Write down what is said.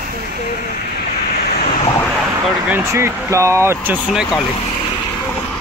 కక్కడికించి ఇట్లా వచ్చేస్తున్నాయి ఖాళీ.